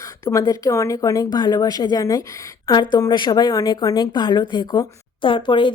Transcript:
তোমাদেরকে অনেক অনেক ভালোবাসা জানাই, আর তোমরা সবাই অনেক অনেক ভালো থেকো। তারপরে।